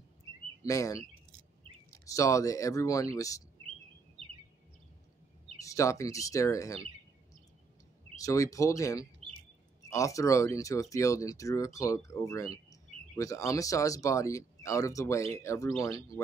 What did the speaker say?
Man saw that everyone was stopping to stare at him. So he pulled him off the road into a field and threw a cloak over him. With Amasa's body out of the way, everyone